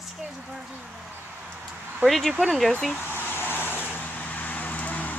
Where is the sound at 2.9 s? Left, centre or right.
Left.